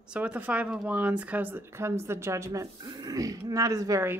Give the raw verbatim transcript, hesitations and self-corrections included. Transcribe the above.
So with the Five of Wands comes, comes the Judgment. And that is very,